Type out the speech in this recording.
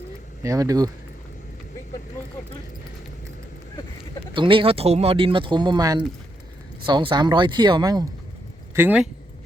เดี๋ยวมาดู ตรงนี้เขาถมเอาดินมาถมประมาณ200-300เที่ยวมั้ง ถึงไหม?